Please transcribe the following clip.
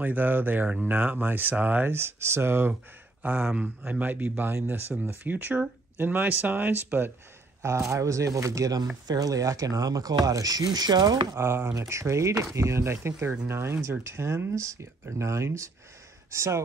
Though they are not my size, so I might be buying this in the future in my size, but I was able to get them fairly economical at a shoe show on a trade, and I think they're 9s or 10s. Yeah, they're 9s. So